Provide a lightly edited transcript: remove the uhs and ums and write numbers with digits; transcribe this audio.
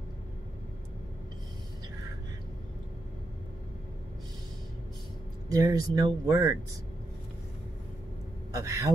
There is no words of how